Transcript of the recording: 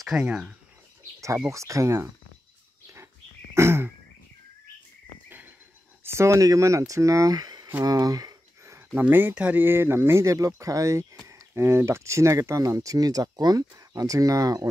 Skaenga, cha·bokskaenga. So, unigimin an·chingna name tarie, name develop ka·e dakchina gita an·chingni jakon an·chingna.